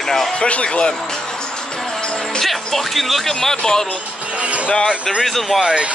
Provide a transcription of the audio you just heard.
Now, especially Glenn. Yeah, fucking look at my bottle. Now, the reason why